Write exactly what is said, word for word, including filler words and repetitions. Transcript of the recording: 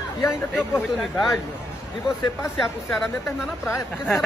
E ainda tem a oportunidade de você passear pro Ceará e terminar na praia, porque Ceará